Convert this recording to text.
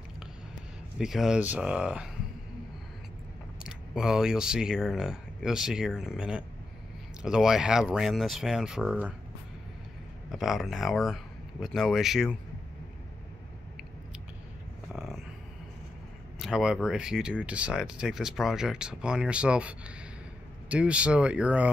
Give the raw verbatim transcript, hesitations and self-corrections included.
Because, uh, well, you'll see here in a you'll see here in a minute. Although I have ran this fan for about an hour with no issue. Um, however, if you do decide to take this project upon yourself, do so at your own.